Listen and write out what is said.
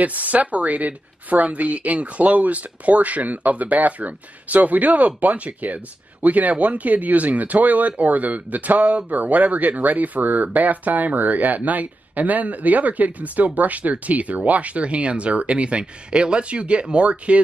It's separated from the enclosed portion of the bathroom. So if we do have a bunch of kids, we can have one kid using the toilet or the tub or whatever, getting ready for bath time or at night, and then the other kid can still brush their teeth or wash their hands or anything. It lets you get more kids.